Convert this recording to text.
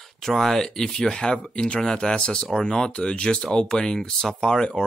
Try if you have internet access or not, just opening Safari or